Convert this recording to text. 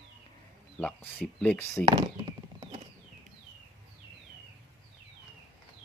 หลัก 10เลข4